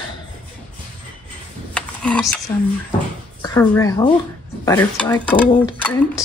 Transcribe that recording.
Here's some Corelle butterfly gold print.